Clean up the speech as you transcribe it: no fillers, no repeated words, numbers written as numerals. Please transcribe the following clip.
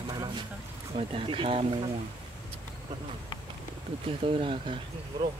Ôi ta kha mua. Tôi ra kha.